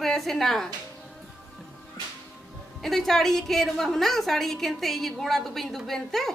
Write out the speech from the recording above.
Re sena. Endo sari ken ma hunang, sari kente iye goda dubeñ dubente.